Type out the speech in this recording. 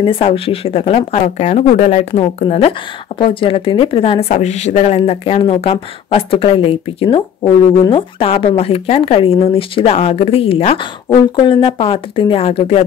സവിശേഷതകളും അതൊക്കെയാണ് കൂടുതലായിട്ട് നോക്കുന്നത്. അപ്പോൾ ജലത്തിന്റെ പ്രധാന സവിശേഷതകൾ എന്തൊക്കെയാണ് നോക്കാം. വസ്തുക്കളെ ലയിപ്പിക്കുന്നു, ഒഴുകുന്നു, താപം വഹിക്കാൻ കഴിയുന്നു, നിശ്ചിത ആകൃതിയില്ല, ഉൾക്കൊള്ളുന്ന പാത്രത്തിന്റെ ആകൃതി.